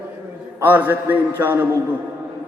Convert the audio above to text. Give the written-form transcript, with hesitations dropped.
Arz etme imkanı buldu.